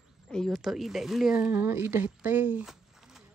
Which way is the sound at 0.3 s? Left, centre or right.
Centre.